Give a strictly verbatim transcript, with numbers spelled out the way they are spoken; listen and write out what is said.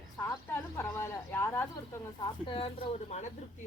சாப்பிட்டாலும் பரவாயில்ல, யாராவது ஒருத்தவங்க சாப்பிட்டன்ற ஒரு மன திருப்தி.